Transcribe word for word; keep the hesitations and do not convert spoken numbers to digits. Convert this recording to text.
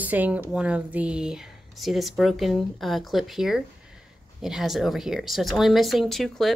Missing one of the, see this broken uh, clip here? It has it over here. So it's only missing two clips.